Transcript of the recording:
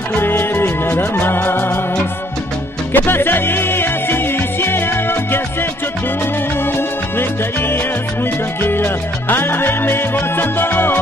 Aventurero y nada más. ¿Qué pasaría si yo hiciera lo que has hecho tú? No estarías muy tranquila al verme gozando.